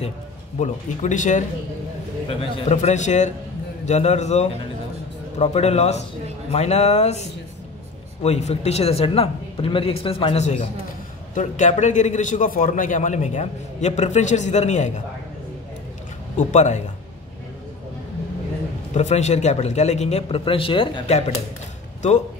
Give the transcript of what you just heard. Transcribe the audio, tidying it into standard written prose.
बोलो, equity share, preference share, general reserve, profit and loss minus वही fictitious asset ना, preliminary expense minus होएगा। तो capital gearing ratio का फॉर्मूला क्या मालूम है क्या? ये प्रेफरेंस शेयर इधर नहीं आएगा, ऊपर आएगा। Preference share capital क्या लिखेंगे? Preference share capital. तो।